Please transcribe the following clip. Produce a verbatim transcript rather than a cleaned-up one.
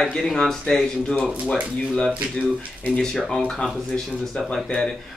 Getting on stage and doing what you love to do and just your own compositions and stuff like that.